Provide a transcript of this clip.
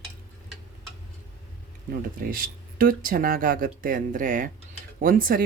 ನೋಡಿದ್ರೆ ಎಷ್ಟು ಚೆನ್ನಾಗಾಗುತ್ತೆ ಅಂದರೆ ಒಂದು ಸರಿ.